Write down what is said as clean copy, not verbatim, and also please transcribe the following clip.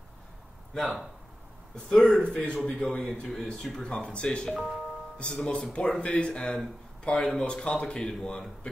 Now, the third phase we'll be going into is supercompensation. This is the most important phase and probably the most complicated one.